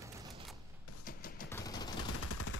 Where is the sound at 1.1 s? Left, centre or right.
Left.